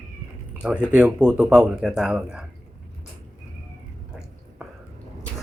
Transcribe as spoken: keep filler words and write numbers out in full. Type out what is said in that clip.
Tapos ito yung puto pao na tinatawag. Ah.